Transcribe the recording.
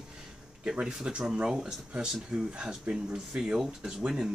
Get ready for the drum roll as the person who has been revealed as winning.